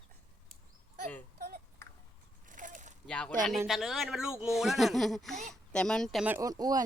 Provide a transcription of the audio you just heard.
เออ ยาวกว่านั้นอีกตาเลยมันลูกงูแล้วนั่น แต่มันอ้วนๆ